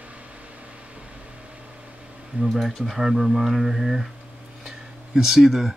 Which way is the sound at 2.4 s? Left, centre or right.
Centre.